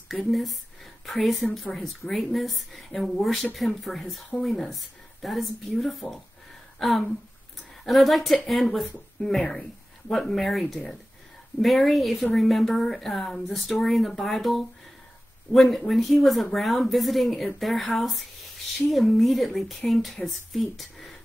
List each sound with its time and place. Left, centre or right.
0.1 s speech: centre